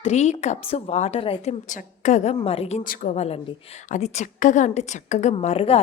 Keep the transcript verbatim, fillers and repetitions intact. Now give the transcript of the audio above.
Three cups water అయితే చక్కగా మరిగించుకోవాలండి. అది చక్కగా అంటే చక్కగా మరగాలి.